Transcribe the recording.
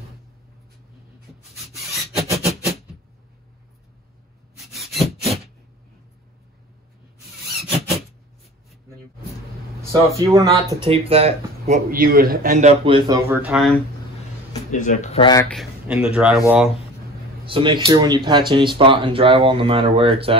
So if you were not to tape that, what you would end up with over time is a crack in the drywall. So make sure when you patch any spot in drywall, no matter where it's at,